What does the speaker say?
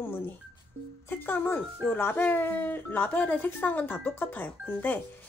무늬. 색감은 이 라벨의 색상은 다 똑같아요. 근데